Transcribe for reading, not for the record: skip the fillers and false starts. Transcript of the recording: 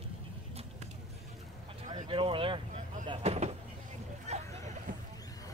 I get over there. How'd that happen?